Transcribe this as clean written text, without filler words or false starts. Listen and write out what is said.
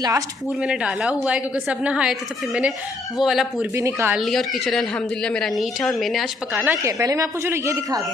Last पूर मैंने डाला हुआ है क्योंकि सब नहाए थे, तो फिर मैंने वो वाला पूर भी निकाल लिया। और किचन अल्हम्दुलिल्लाह मेरा नीट है। और मैंने आज पकाना क्या है पहले मैं आपको चलो ये दिखा दूँ।